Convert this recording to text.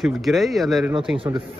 Kul grej eller är det någonting som du